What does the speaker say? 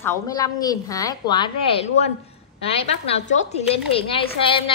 65.000, đấy, quá rẻ luôn. Đấy, bác nào chốt thì liên hệ ngay cho em này.